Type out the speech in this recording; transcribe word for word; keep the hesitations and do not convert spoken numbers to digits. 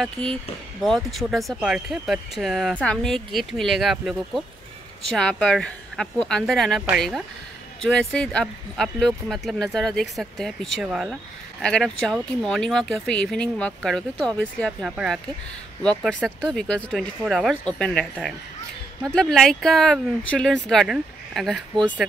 कि बहुत ही छोटा सा पार्क है, बट सामने एक गेट मिलेगा आप लोगों को जहाँ पर आपको अंदर आना पड़ेगा। जो ऐसे आप आप लोग मतलब नज़ारा देख सकते हैं पीछे वाला। अगर आप चाहो कि मॉर्निंग वॉक या फिर इवनिंग वॉक करोगे तो ऑब्वियसली आप यहाँ पर आके वॉक कर सकते हो, because twenty four hours open रहता है। मतलब लाइक का चिल्ड्रंस गार्डन अगर बोल सकते।